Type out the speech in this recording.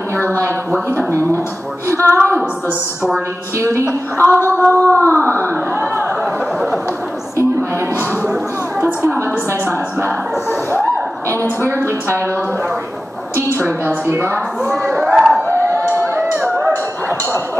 And you're like, wait a minute, I was the sporty cutie all along. Anyway, that's kind of what this next song is about. And it's weirdly titled, Detroit Basketball.